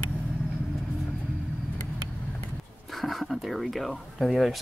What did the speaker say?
There we go. The other